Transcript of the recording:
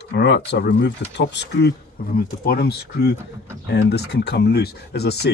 Alright, so I've removed the top screw, I've removed the bottom screw, and this can come loose. As I said,